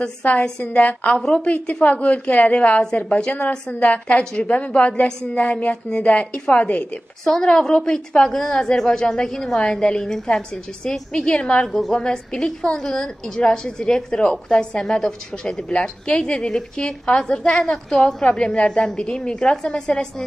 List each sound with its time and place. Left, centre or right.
0.2 s a woman's voice: left
7.2 s a woman's voice: centre
8.2 s a woman's voice: centre
11.7 s a woman's voice: centre
12.0 s a woman's voice: centre